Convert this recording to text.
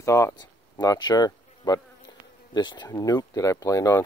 Thoughts? Not sure, but this nuke that I planned on